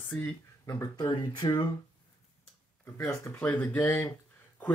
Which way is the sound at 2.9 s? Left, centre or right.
Left.